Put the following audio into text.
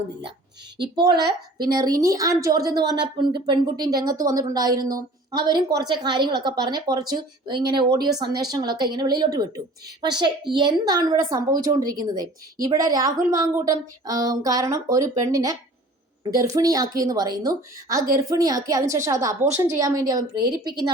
ഇപ്പോൾ പിന്നെ Rini an George എന്ന് പറഞ്ഞ പെൺകുട്ടിയും രംഗത്ത് വന്നിട്ടുണ്ടായിരുന്നു. അവരും കുറച്ച് കാര്യങ്ങളൊക്കെ പറഞ്ഞ് കുറച്ച് ഇങ്ങനെ ഓഡിയോ സന്ദേശങ്ങളൊക്കെ ഇങ്ങനെ വെളിയിലോട്ട് വിട്ടു. പക്ഷെ എന്താണ് ഇവിടെ സംഭവിച്ചുകൊണ്ടിരിക്കുന്നത്? ഇവിടെ രാഹുൽ മാങ്കൂട്ടം കാരണം ഒരു പെണ്ണിനെ ഗർഭിണിയാക്കി എന്ന് പറയുന്നു. ആ ഗർഭിണിയാക്കി അതിനുശേഷം അത് അബോർഷൻ ചെയ്യാൻ വേണ്ടി അവൻ പ്രേരിപ്പിക്കുന്ന.